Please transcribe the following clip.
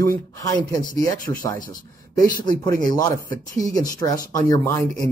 Doing high intensity exercises, basically putting a lot of fatigue and stress on your mind and